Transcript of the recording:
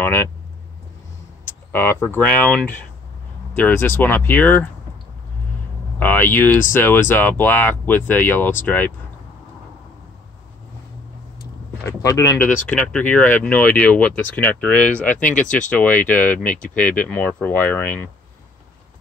On it. For ground, there is this one up here. I used, it was black with a yellow stripe. I plugged it into this connector here. I have no idea what this connector is. I think it's just a way to make you pay a bit more for wiring.